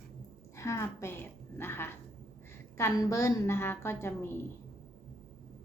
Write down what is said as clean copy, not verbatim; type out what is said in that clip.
58 นะคะ กันเบิ้ลนะคะก็จะมี